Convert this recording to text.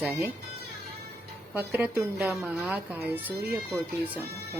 आहे. वक्रतुंड महाकाय सूर्यकोटी समप्रभ.